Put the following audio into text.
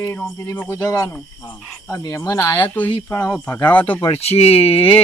રોમપીલીમાં કોઈ જવાનું. આ મહેમાન આયા તો હી, પણ હવે ભગાવા તો પડશે.